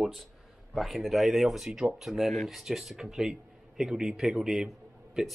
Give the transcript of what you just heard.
Back in the day. They obviously dropped them then, and it's just a complete higgledy-piggledy bits.